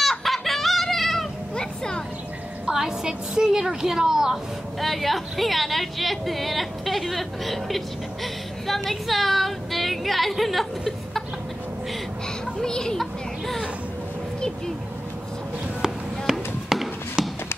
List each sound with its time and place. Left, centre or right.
0.0 s chicken: centre
1.5 s a sound: centre
2.7 s a woman's voice: centre
4.7 s a woman's voice: centre
12.6 s speech: centre
15.8 s chop: centre